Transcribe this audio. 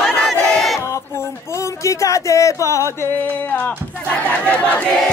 An poum poum ki ka débòdé. Sa ka débòdé.